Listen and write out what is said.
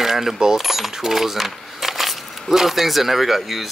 Random bolts and tools and little things that never got used.